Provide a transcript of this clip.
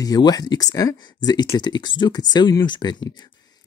هي 1 x 1 زائد 3 x 2 كتساوي 180.